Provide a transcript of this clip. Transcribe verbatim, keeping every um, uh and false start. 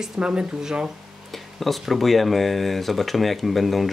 Mamy dużo. No spróbujemy, zobaczymy, jakim będą.